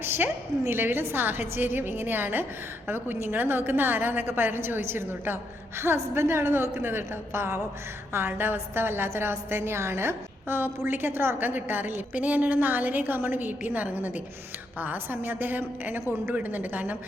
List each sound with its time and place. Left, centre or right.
0.0 s a sound: right
0.7 s a woman's voice: right
12.1 s a woman's voice: right